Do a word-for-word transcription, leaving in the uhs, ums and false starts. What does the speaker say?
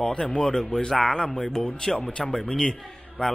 Có thể mua được với giá là mười bốn triệu một trăm bảy mươi nghìn. Và.